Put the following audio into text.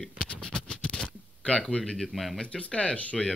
Как выглядит моя мастерская, что я